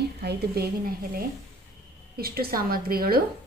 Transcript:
5 ಬೇವಿನ ಎಲೆ. ಇಷ್ಟು ಸಾಮಗ್ರಿಗಳು.